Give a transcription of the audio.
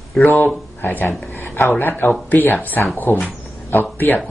ໂລບ ພະອາຈານ ເອົາລັດເອົາປຽບສັງຄົມ ເອົາປຽບ